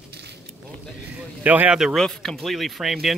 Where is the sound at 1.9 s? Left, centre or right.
Centre.